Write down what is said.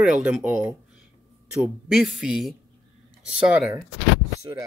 Them all to beefy solder so that.